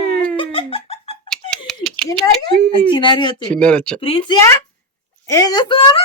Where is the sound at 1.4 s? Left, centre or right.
Centre.